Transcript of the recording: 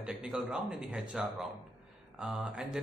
Technical round and the HR round. And there